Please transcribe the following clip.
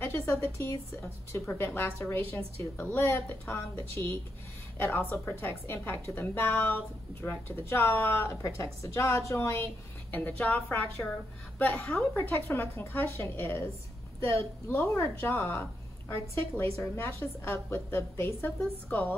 Edges of the teeth to prevent lacerations to the lip, the tongue, the cheek. It also protects impact to the mouth, direct to the jaw. It protects the jaw joint and the jaw fracture. But how it protects from a concussion is the lower jaw articulates or matches up with the base of the skull.